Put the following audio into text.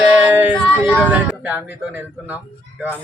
ఈరోజు అయితే ఫ్యామిలీతో వెళ్తున్నాం.